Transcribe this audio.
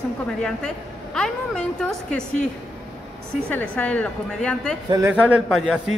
Un comediante. Hay momentos que sí se le sale lo comediante. Se le sale el payasito.